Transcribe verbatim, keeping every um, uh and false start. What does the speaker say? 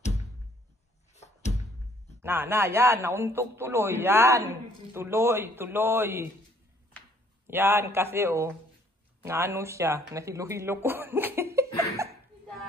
Na, na, yan. Nauntog tuloy. Yan. Tuloy, tuloy. Yan, kasi oh. Naano siya. Nahilo-hilo ko.